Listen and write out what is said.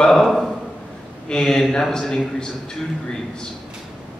12, and that was an increase of 2 degrees.